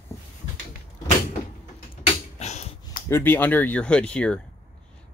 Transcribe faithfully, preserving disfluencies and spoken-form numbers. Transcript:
It would be under your hood here.